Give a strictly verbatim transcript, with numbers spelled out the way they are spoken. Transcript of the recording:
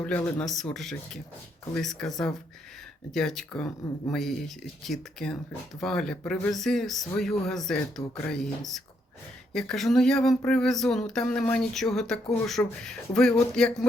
Розмовляли на суржики. Колись сказав дядько моєї тітки: "Валя, привези свою газету українську". Я кажу: "Ну я вам привезу, ну там нема нічого такого, щоб ви от як ми.